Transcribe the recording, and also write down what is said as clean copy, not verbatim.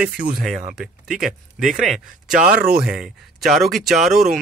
Fuse है यहाँ पे, ठीक है। देख रहे हैं चार रो हैं, चारों की चारों रो।